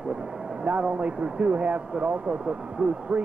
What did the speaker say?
Not only through two halves, but also through three.